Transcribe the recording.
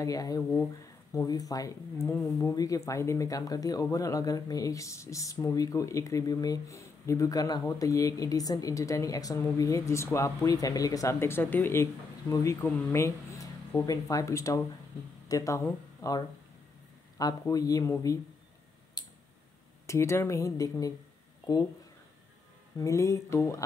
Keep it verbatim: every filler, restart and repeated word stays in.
गया है वो मूवी फाइ मूवी के फ़ायदे में काम करती है। ओवरऑल अगर मैं इस, इस मूवी को एक रिव्यू में रिव्यू करना हो तो ये एक decent entertaining action movie है जिसको आप पूरी फैमिली के साथ देख सकते हो। एक मूवी को मैं four point five star देता हूँ और आपको ये मूवी थिएटर में ही देखने को मिले तो।